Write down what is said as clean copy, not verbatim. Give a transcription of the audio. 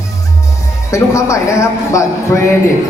เป็นลูกค้าใหม่นะครับ บัตรเครดิต